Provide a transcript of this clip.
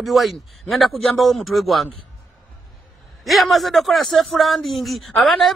Wine, ngenda kujambawo omutwe gwange. Ye yamaze dde okukola safe landing, abaana be.